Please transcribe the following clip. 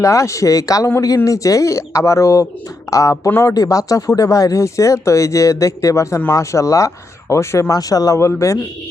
সেই কালো মুরগির নিচেই আবারও 15টি বাচ্চা ফুটে বাইর হয়েছে। তো এই যে দেখতে পাচ্ছেন মাশাআল্লাহ, অবশ্যই মাশাআল্লাহ বলবেন।